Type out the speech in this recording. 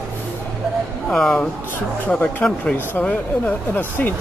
To other countries. So in a sense,